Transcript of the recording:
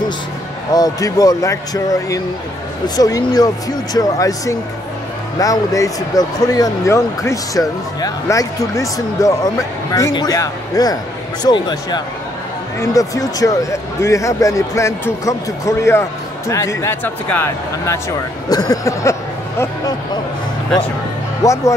To give a lecture in. So in your future, I think nowadays the Korean young Christians like to listen the English. American, Yeah. Yeah. So English, yeah. In the future, do you have any plan to come to Korea? To That's up to God. I'm not sure. I'm not sure. What was